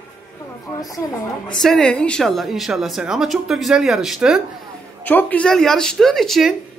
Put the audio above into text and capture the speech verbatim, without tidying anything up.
Tamam, seneye. Seneye inşallah, inşallah sene. Ama çok da güzel yarıştın. Çok güzel yarıştığın için.